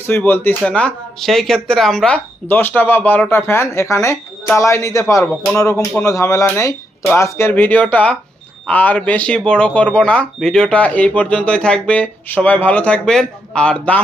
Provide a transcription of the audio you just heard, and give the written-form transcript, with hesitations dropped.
কিছুই বলতেছে না। সেই ক্ষেত্রে আমরা 10টা বা 12টা ফ্যান এখানে চালাই নিতে পারবো, কোনো রকম কোনো ঝামেলা নেই। তো আজকের ভিডিওটা আর বেশি বড় করব না, ভিডিওটা এই পর্যন্তই থাকবে। সবাই ভালো থাকবেন। আর দাম।